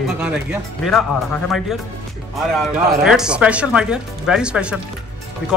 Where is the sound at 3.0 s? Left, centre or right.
Centre.